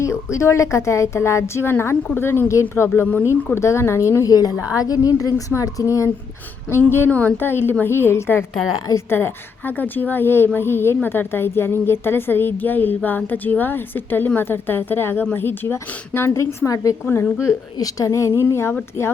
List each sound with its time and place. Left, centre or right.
0.0 s a woman's voice: left
4.3 s speech: left
7.1 s a woman's voice: left